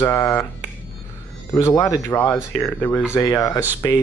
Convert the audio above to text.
There was a lot of draws here. There was a spade.